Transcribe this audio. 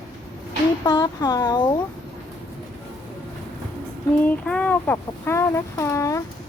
มีปลาเผา มีข้าวกับข้าวนะคะ